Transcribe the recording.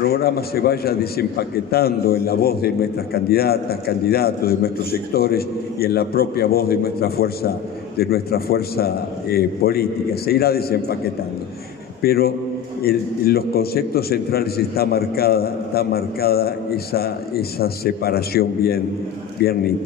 Programa se vaya desempaquetando en la voz de nuestras candidatas, candidatos, de nuestros sectores y en la propia voz de nuestra fuerza política. Se irá desempaquetando. Pero en los conceptos centrales está marcada esa separación bien, bien nítida.